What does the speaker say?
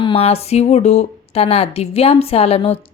శివుడు తన దివ్యాంశాలను.